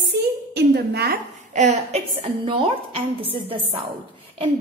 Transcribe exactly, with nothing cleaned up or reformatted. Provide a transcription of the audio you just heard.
See in the map, uh, it's north and this is the south. And